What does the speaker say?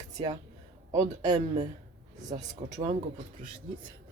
Akcja od Emmy. Zaskoczyłam go pod prysznicem.